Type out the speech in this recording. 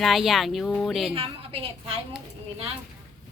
หลายอย่างอยู่เด่น นี่ทำเอาไปเห็ดท้ายมุกนี่นะ